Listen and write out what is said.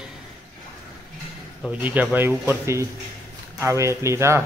તો જીગાભાઈ ઉપરથી આવે એટલી રાહ.